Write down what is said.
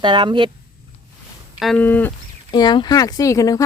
ตาดำเฮ็ด อันอิหยังหากซี่คือหนึ่ง